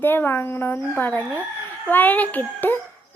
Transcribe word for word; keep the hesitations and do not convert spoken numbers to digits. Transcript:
വാങ്ങണമെന്ന് പറഞ്ഞ് വഴക്കിട്ട്.